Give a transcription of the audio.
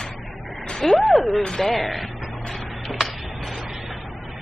Ooh, there.